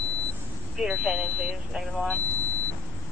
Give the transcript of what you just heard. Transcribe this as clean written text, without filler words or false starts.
Peter Finn, please, -1.